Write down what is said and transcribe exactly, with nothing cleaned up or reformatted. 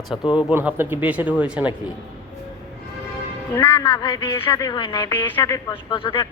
আচ্ছা, তো বোন আপনার কি বিয়ে শাদী হয়েছে নাকি? না না ভাই, বিয়ে শাদী হয় নাই। বিয়ে শাদী বসবো যদি।